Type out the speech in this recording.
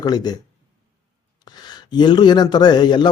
ಎಲ್ಲರೂ ಏನಂತಾರೆ, ಎಲ್ಲ.